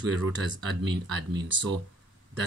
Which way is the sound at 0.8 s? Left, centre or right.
Right.